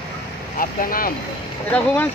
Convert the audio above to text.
आपका नाम? रघुवंश।